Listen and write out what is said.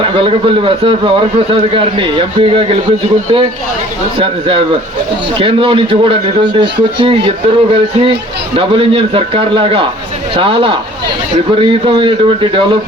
వెలగపల్లి వరప్రసాద్ గారిని ఎంపీగా గెలిపించుకుంటే కేంద్రం నుంచి కూడా నిధులు తీసుకొచ్చి ఇద్దరూ కలిసి డబుల్ ఇంజిన్ సర్కార్ లాగా చాలా విపరీతమైనటువంటి డెవలప్.